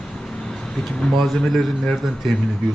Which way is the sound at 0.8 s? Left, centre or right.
Centre.